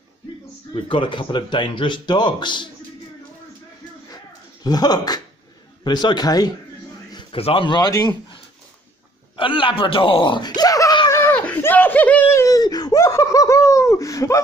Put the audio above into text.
We've got a couple of dangerous dogs. Look, but it's okay, because I'm riding a Labrador. Yeah! Woo-hoo-hoo!